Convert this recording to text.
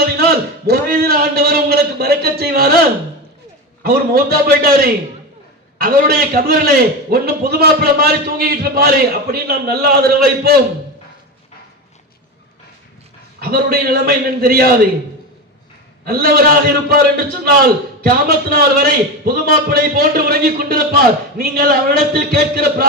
ஓதினால் முஹைதீன் ஆண்டவர் உங்களுக்கு பரக்கத் செய்வாரா? அவர் மௌத்தா போயிட்டாரு, அவருடைய கபரிலே ஒண்ணு புது மாப்பிள்ளை மாதிரி தூங்கிக்கிட்டு இருப்பாரு அப்படின்னு நாம் நல்ல ஆதரவு வைப்போம். அவருடைய நிலைமை என்னன்னு தெரியாது. நல்லவராக இருப்பார் என்று சொன்னால் கியாமத் நாள் வரை புது மாப்பிள்ளை போன்று உறங்கிக் கொண்டிருப்பார். நீங்கள் அவரிடத்தில் கேட்கிற